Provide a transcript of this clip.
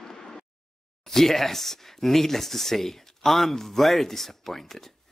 Yes, needless to say, I'm very disappointed.